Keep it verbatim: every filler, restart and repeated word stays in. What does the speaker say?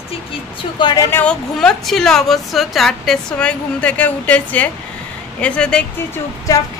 কিচ্ছু করে না, ও ঘুমোচ্ছিল অবশ্য, চারটের সময় ঘুম থেকে উঠেছে, এসে দেখছি চুপচাপ।